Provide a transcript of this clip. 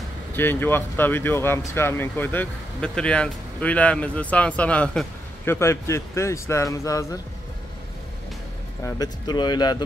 Keyingi vaqtda videoga ham chiqarmay qo'ydik. Bitirgan uylarimizni son sanog'i ko'payib ketdi, ishlarimiz hozir. Bitib turgan uylarni.